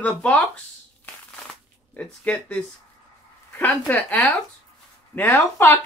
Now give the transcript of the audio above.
The box. Let's get this cunter out. Now, fuck.